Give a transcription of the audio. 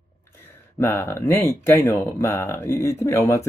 まあ、年一回の、まあ、言ってみればお祭